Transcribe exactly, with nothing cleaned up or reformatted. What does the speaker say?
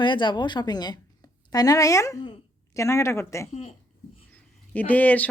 হয়ে যাব শপিংয়ে, তাই না রায়ান? কেনাকাটা করতে ঈদের।